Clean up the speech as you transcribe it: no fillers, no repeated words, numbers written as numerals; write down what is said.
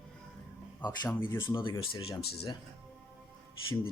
Akşam videosunda da göstereceğim size. Şimdi.